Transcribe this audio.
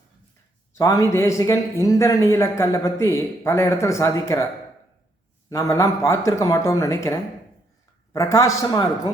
சுவாமி தேசிகன் இந்திர நீலக்கல்லை பற்றி பல இடத்துல சாதிக்கிறார். நாமெல்லாம் பார்த்துருக்க மாட்டோம்னு நினைக்கிறேன். பிரகாசமாக இருக்கும்.